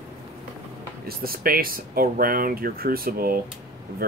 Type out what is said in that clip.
Is the space around your crucible